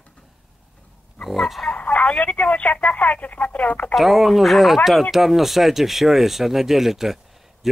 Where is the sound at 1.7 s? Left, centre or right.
Left.